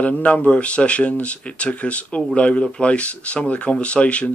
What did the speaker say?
A number of sessions, it took us all over the place. Some of the conversations